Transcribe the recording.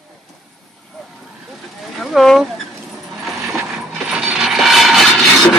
Hello.